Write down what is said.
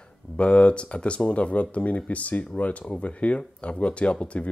But at this moment I've got the mini PC right over here. I've got the Apple TV.